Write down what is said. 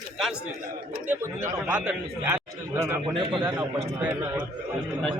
ಕಾಣಿಸ್ಲಿಲ್ಲ. ಮುಂದೆ ಬಂದಿದ್ರೆ ನಾವು ಮಾತಾಡ್ತೀವಿ. ಯಾರು ನಾವು ಫಸ್ಟ್ ಪ್ರಯಾರಿಟಿ.